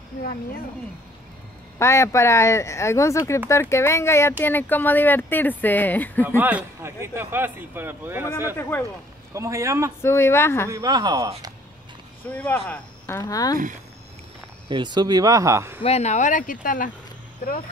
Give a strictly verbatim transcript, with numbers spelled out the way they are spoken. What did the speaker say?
Me da miedo. Vaya, para algún suscriptor que venga ya tiene cómo divertirse. Cabal, aquí está fácil para poder hacer. ¿Cómo se llama este juego? ¿Cómo se llama? Sub y baja. Sub y baja, va. Sub y baja. Ajá. El sub y baja. Bueno, ahora quita las trozas.